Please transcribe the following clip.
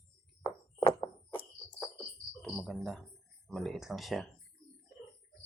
Ito maganda. Maliit lang siya.